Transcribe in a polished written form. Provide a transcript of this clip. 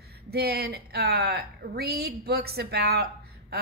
Then read books about